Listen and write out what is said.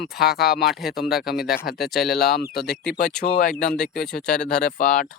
ফাঁকা মাঠে তোমরা আমি দেখাতে চাইলাম। তো দেখতে পাচ্ছ, একদম দেখতে পাচ্ছ চারিধারে পাট।